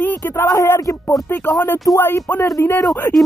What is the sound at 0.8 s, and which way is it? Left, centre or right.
Speech, left.